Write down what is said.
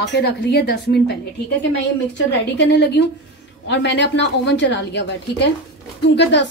आके रख लिया 10 मिनट पहले, ठीक है, कि मैं ये मिक्सचर रेडी करने लगी हूँ और मैंने अपना ओवन चला लिया हुआ है, ठीक है, क्योंकि 10